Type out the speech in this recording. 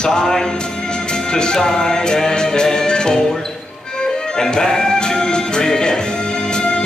Side to side and then forward and back, 2, 3 again.